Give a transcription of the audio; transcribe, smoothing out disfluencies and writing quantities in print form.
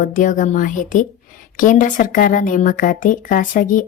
ಉದ್ಯೋಗ ಮಾಹಿತಿ, ಕೇಂದ್ರ ಸರ್ಕಾರ ನೇಮಕಾತಿ, ಖಾಸಗಿ.